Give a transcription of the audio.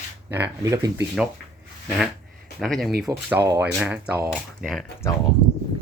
นะฮะอันนี้ก็พิณปีกนกนะฮะแล้วก็ยังมีพวกจอนะฮะจอเนี่ยฮะจอ